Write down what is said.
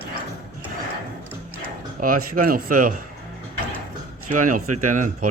아, 시간이 없어요. 시간이 없을 때는.